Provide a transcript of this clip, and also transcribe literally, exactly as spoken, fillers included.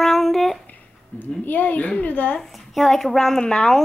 Around it? Mm-hmm. Yeah. Yeah, you can do that. Yeah, like around the mouth.